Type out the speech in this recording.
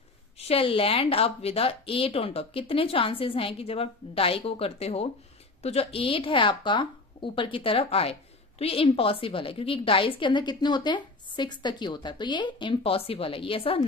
shall land up with a 8 on top. कितने chances हैं कि जब आप डाई को करते हो तो जो 8 है आपका ऊपर की तरफ आए, तो ये इम्पॉसिबल है क्योंकि डाइस के अंदर कितने होते हैं, 6 तक ही होता है, तो ये इम्पॉसिबल है, ये ऐसा।